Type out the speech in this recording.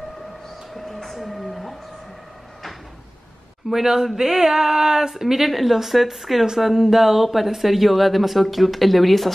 Buenos días. Miren los sets que nos han dado para hacer yoga, demasiado cute. El de Bri está